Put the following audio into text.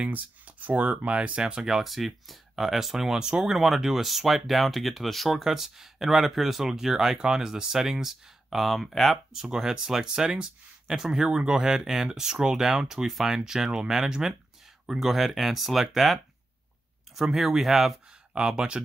For my Samsung Galaxy S21. So what we're going to want to do is swipe down to get to the shortcuts, and right up here, this little gear icon is the settings app. So go ahead, select settings, and from here we're going to go ahead and scroll down till we find general management. We're going to go ahead and select that. From here we have a bunch of